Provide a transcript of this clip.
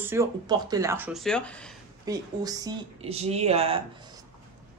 Ou porter leurs chaussures. Puis aussi, j'ai